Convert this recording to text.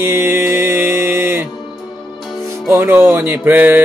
Ono ni.